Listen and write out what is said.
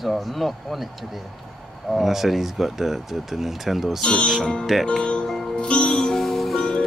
Are not on it today. And I said he's got the Nintendo Switch on deck.